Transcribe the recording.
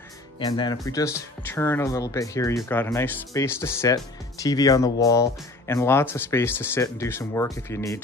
And then if we just turn a little bit here, you've got a nice space to sit, TV on the wall, and lots of space to sit and do some work if you need.